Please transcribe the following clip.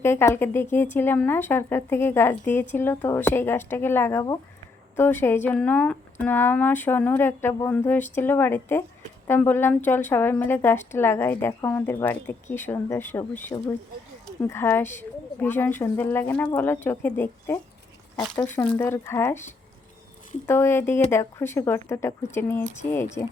কালকে দেখিয়েছিলাম না, সরকার থেকে গাছ দিয়েছিল, তো সেই গাছটাকে লাগাবো। তো সেই জন্য আমার সোনুর একটা বন্ধু এসেছিলো বাড়িতে, তো আমি বললাম চল সবাই মিলে গাছটা লাগাই। দেখো আমাদের বাড়িতে কি সুন্দর সবুজ সবুজ ঘাস, ভীষণ সুন্দর লাগে না বলো চোখে দেখতে, এত সুন্দর ঘাস। তো এদিকে দেখো সে গর্তটা খুঁজে নিয়েছি, এই যে।